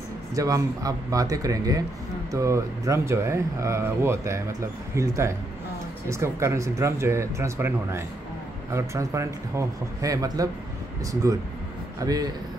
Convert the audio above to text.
जब हम आप बातें करेंगे तो ड्रम जो है वो होता है, मतलब हिलता है। इसका कारण से ड्रम जो है ट्रांसपेरेंट होना है। अगर ट्रांसपेरेंट हो है मतलब it's good. अभी।